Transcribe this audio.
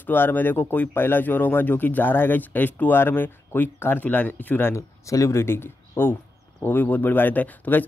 S2R में देखो कोई पहला चोर होगा जो कि जा रहा है गाइस S2R में कोई कार चुराने सेलिब्रिटी की। ओ वो भी बहुत बड़ी बात है। तो गाइस।